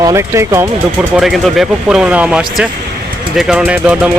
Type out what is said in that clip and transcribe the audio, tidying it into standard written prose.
অনেকটাই কম। দুপুর পরে কিন্তু ব্যাপক পরিমাণে আম আসছে, যে কারণে দরদাম।